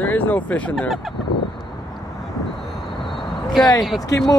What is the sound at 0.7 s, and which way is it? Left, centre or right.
Speech, centre.